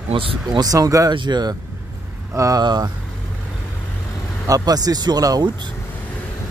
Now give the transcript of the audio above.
On s'engage à passer sur la route.